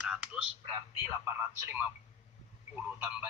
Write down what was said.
100 berarti 850 tambah.